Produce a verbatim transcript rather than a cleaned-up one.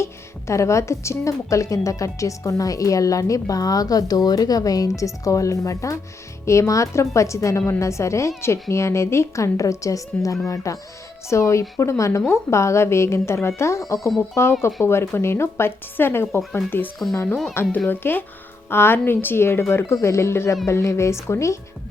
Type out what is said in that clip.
తర్వాత చిన్న ముక్కల కింద కట్ చేసుకున్న ఈ అల్లాన్ని బాగా దోరగా వేయించేసుకోవాలన్నమాట. ఏమాత్రం పచ్చిదనం ఉన్నా సరే చట్నీ అనేది కండ్రొచ్చేస్తుంది అనమాట. సో ఇప్పుడు మనము బాగా వేగిన తర్వాత ఒక ముప్పావు కప్పు వరకు నేను పచ్చిశనగపప్పుని తీసుకున్నాను. అందులోకే ఆరు నుంచి ఏడు వరకు వెల్లుల్లి రెబ్బల్ని వేసుకుని.